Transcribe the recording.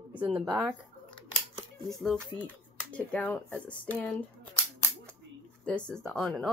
is in the back. These little feet kick out as a stand. This is the on and